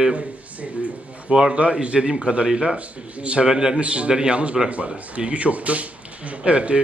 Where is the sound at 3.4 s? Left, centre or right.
Centre.